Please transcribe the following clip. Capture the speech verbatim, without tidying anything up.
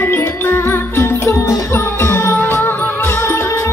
รีบมาสู่ขอ